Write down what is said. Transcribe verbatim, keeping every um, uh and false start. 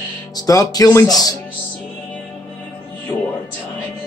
Stop killing. Sorry, your time.